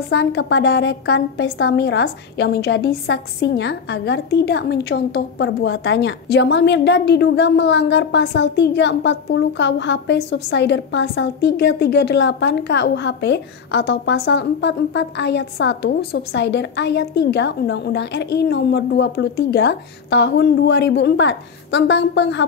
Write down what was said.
Pesan kepada rekan pesta miras yang menjadi saksinya agar tidak mencontoh perbuatannya. Jamal Mirdad diduga melanggar pasal 340 KUHP subsider pasal 338 KUHP atau pasal 44 ayat 1 subsider ayat 3 Undang-Undang RI Nomor 23 Tahun 2004 tentang